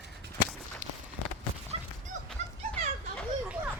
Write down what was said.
학교가 나오고.